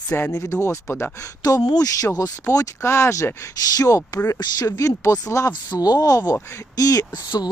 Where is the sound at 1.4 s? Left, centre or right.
Left.